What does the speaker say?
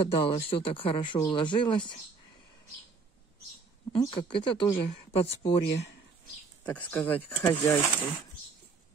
Дала, все так хорошо уложилось. Ну, как это тоже подспорье, так сказать, к хозяйству.